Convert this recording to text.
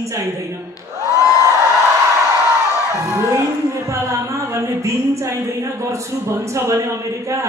चाहिँदैन। रोइन् नेपाल आमा भन्ने दिन चाहिँदैन, गर्छु भन्छ भने अमेरिका।